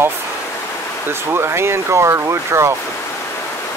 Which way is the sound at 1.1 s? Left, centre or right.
Right.